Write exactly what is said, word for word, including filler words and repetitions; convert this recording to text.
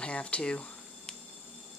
Have to.